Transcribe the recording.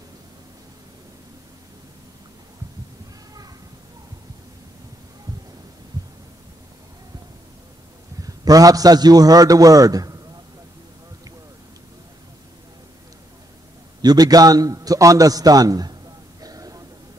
Perhaps as you heard the word, you began to understand.